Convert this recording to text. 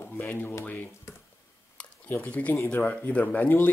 Manually, you know, we can either manually